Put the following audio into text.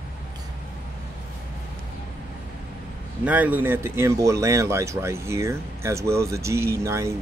Now you're looking at the inboard landing lights right here, as well as the GE90